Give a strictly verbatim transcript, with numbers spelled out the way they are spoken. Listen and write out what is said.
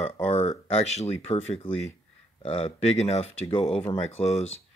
are actually perfectly uh, big enough to go over my clothes.